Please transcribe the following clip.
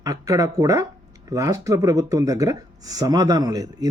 అక్కడ కూడా రాష్ట్ర ప్రభుత్వం దగ్గర సమాధానం లేదు.